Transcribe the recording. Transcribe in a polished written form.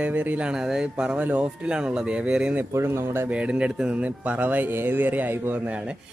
ഏവിയറിയിലാണ്, അതായത് പറവ ലോഫ്റ്റിലാണുള്ളത്. ഏവിയറിയിൽ നിന്ന് എപ്പോഴും നമ്മുടെ ബേഡിന്റെ അടുത്ത് നിന്ന് പറവ ഏവിയറി ആയി പോകുന്നതാണ്.